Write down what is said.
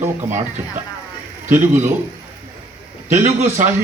ఒక మాట చెప్తా. తెలుగులో తెలుగు సాహిత్య.